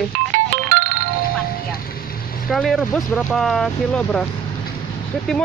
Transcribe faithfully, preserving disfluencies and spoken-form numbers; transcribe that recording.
Kan kayak kupat dia. Sekali rebus berapa kilo beras? Ke timur.